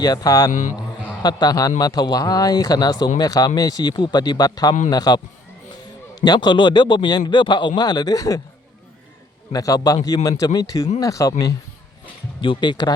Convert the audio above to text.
ยทานภัตตาหารมาถวายคณะสงฆ์แม่ขาแม่ชีผู้ปฏิบัติธรรมนะครับ ย้ำเขาโลดเด้อบ่มีหยังเด้อพระออกมาแล้วเด้อ นะครับ บางทีมันจะไม่ถึงนะครับนี่ อยู่ไกล